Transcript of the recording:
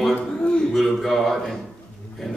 The will of God, and